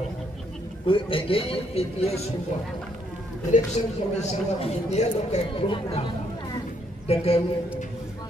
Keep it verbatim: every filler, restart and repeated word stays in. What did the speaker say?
Ku again P P S huwa Election Commission of India lo ke group na dekem.